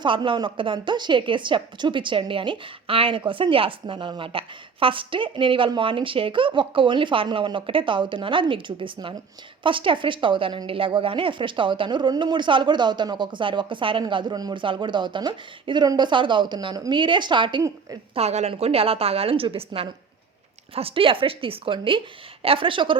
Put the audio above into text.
Formula 1 ఒక్కదాంతో Sheikh వేసి చూపించండి అని ఆయన కోసం చేస్తున్నాను అనమాట. ఫస్ట్ నేను ఇవాళ మార్నింగ్ షేక్ ఒక్క ఓన్లీ ఫార్ములా 1 ఒక్కటే తాగుతున్నాను, అది మీకు చూపిస్తున్నాను. ఫస్ట్ ఎఫ్రెష్ తాగుతానండి, లేవగానే ఎఫ్రెష్ తాగుతాను. 2-3 సార్లు కూడా తాగుతాను ఒక్కొక్కసారి, ఒక్కసారి అని కాదు 2-3 సార్లు కూడా తాగుతాను. ఇది రెండోసారి తాగుతున్నాను. మీరే స్టార్టింగ్ తాగాలనుకోండి, ఎలా తాగాలని చూపిస్తున్నాను. ఫస్ట్ ఎఫ్రెష్ తీసుకోండి. ఎఫ్రెష్ ఒక